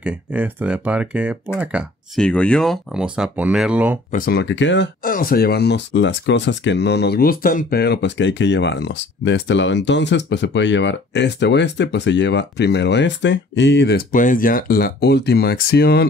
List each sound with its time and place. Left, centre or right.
0.0 s speech: centre
4.1 s speech: left